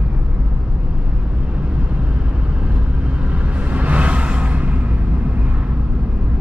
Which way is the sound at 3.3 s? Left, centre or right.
Right.